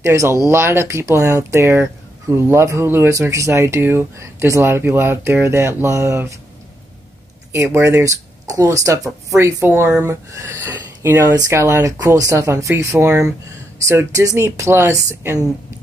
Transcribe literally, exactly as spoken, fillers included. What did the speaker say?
There's a lot of people out there who love Hulu as much as I do. There's a lot of people out there that love it where there's cool stuff for Freeform. You know, it's got a lot of cool stuff on Freeform. So Disney Plus and